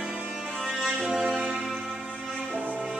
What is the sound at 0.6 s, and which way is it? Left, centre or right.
Music, centre.